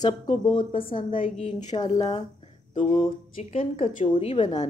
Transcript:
सबको बहुत पसंद आएगी इंशाअल्लाह। तो चिकन कचौरी बनाने।